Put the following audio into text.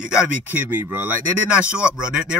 You gotta be kidding me, bro. Like, they did not show up, bro. They